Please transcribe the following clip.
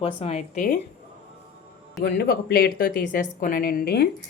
కోసం అయితే ఇదిగోండి ఒక ప్లేట్తో తీసేసుకున్నానండి.